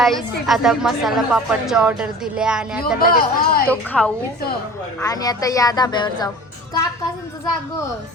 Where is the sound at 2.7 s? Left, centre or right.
Left.